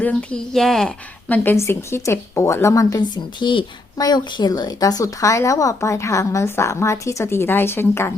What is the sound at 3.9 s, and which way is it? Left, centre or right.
Speech, left.